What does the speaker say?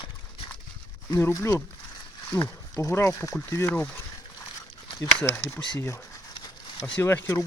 Не роблю, ну, погорав, покультивував і все, і посіяв. А всі легкі роботи.